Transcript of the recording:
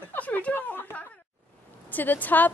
Should we do it one more time? To the top.